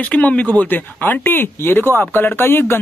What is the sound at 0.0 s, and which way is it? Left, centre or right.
Speech, left.